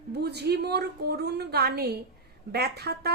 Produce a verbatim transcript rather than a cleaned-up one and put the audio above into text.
বুঝি মোর করুণ গানে ব্যথা।